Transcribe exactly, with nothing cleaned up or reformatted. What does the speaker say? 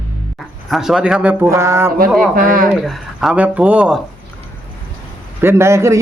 อ่ะสวัสดีครับแม่ปูครับ สวัสดีค่ะ เอาแม่ปู เป็นไดขึ้น